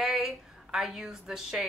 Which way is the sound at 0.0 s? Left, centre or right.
Centre.